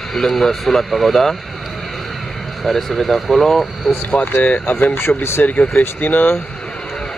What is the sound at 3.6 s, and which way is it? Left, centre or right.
Speech, centre.